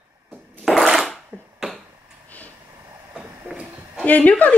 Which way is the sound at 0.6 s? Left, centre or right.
Centre.